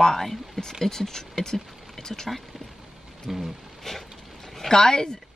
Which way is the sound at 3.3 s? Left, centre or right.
Centre.